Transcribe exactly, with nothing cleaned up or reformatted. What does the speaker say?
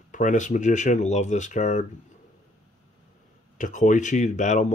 Apprentice Magician, love this card. Dekoichi, Battle